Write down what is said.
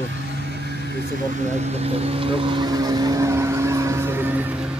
कैसे करके आज लोग।